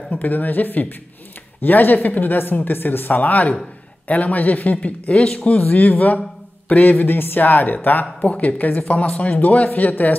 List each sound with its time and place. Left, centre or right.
0.1 s speech: left
3.2 s speech: left